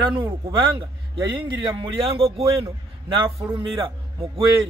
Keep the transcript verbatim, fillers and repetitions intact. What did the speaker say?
Nuulu, kubanga yayingirira mu mulyango gweno n'afulumira mu gweri.